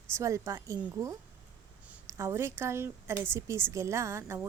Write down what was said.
ಸ್ವಲ್ಪ ಇಂಗು. ಅವರೆಕಾಳು ರೆಸಿಪೀಸ್ಗೆಲ್ಲ ನಾವು.